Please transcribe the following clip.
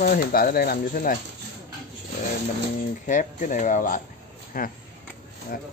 Hiện tại nó đang nằm như thế này. Mình khép cái này vào lại ha. Đấy.